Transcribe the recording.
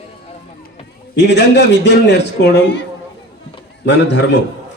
ఈ విధంగా విద్యను నేర్చుకోవడం మన ధర్మం.